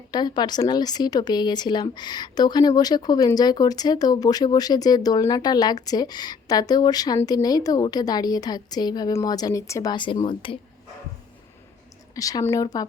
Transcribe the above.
একটা পার্সোনাল সিটও পেয়ে গেছিলাম। তো ওখানে বসে খুব এনজয় করছে। তো বসে বসে যে দোলনাটা লাগছে তাতেও ওর শান্তি নেই, তো উঠে দাঁড়িয়ে থাকছে, এইভাবে মজা নিচ্ছে বাসের মধ্যে। সামনে ওর পাপা।